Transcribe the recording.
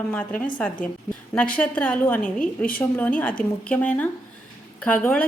మాత్రమే సాధ్యం. నక్షత్రాలు అనేవి విశ్వంలోని అతి ముఖ్యమైన ఖగోళ.